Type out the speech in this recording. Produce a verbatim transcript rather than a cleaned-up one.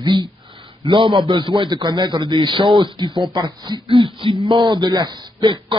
Vie, l'homme a besoin de connaître des choses qui font partie ultimement de l'aspect.